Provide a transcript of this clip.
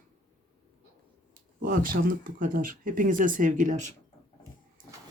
Bu akşamlık bu kadar. Hepinize sevgiler.